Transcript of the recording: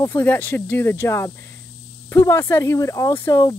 Hopefully that should do the job. Poobah said he would also